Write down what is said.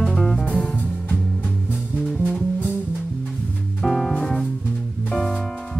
(no speech)